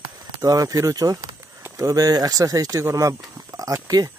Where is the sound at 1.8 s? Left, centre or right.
Right.